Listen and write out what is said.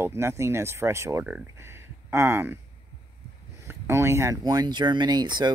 Nothing is fresh ordered. Only had one germinate so